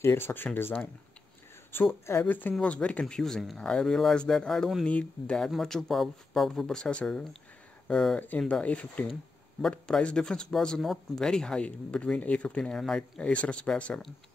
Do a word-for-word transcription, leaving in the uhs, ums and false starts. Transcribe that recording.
Air suction design. So everything was very confusing. I realized that I don't need that much of power, powerful processor uh, in the A fifteen, but price difference was not very high between A fifteen and Acer Aspire seven.